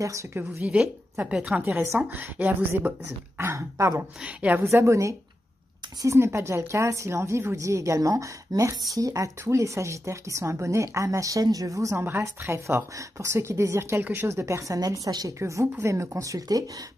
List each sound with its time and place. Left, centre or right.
0.3 s speech: right
3.3 s speech: right
4.2 s speech: centre
4.6 s speech: right
14.8 s a woman's voice: right
15.3 s speech: right